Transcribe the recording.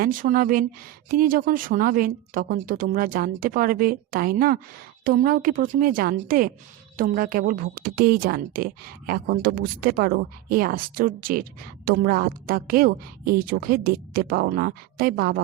শোনাবেন। তিনি যখন শোনাবেন তখন তো তোমরা জানতে পারবে, তাই না? তোমরাও কি প্রথমে জানতে? তোমরা কেবল ভক্তিতেই জানতে। এখন তো বুঝতে পারো এই আশ্চর্যের। তোমরা আত্মাকেও এই চোখে দেখতে পাও না, তাই বাবা।